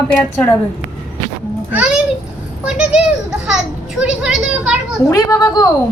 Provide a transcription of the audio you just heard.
পেঁয়াজ ছড়াবে। আমি ওটা দিয়ে ছুরি ধরে ধরে কাটবো। ওরে বাবা গো।